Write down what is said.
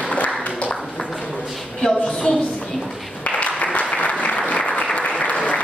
Piotr Słupski.